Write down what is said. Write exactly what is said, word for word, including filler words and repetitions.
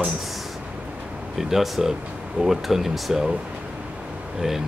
Once he does uh, overturn himself and.